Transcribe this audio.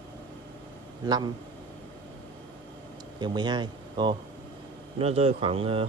5 chiều 12. Ồ, nó rơi khoảng.